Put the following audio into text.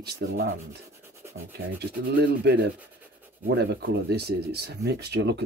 The land. Okay, just a little bit of whatever colour this is. It's a mixture. Look at